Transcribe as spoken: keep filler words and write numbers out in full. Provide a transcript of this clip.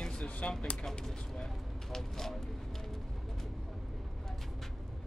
Means there's something coming this way.